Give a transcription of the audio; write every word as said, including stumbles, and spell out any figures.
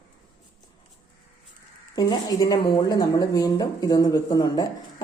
പിന്നെ ഇതിന്റെ മുകളിൽ നമ്മൾ വീണ്ടും ഇതൊന്ന് വെക്കുന്നുണ്ട്.